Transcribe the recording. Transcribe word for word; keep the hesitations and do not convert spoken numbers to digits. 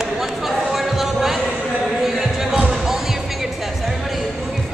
One foot forward a little bit. You're gonna dribble with only your fingertips. Everybody move your